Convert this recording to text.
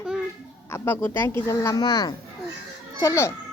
அப்பாவுக்கு thank you சொல்லலாமா? சொல்லு.